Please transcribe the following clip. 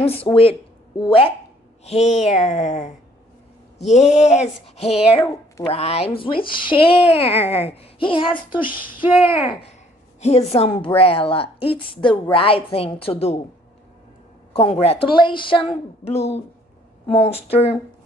With wet hair. Yes, hair rhymes with share. He has to share his umbrella. It's the right thing to do. Congratulations, Blue Monster.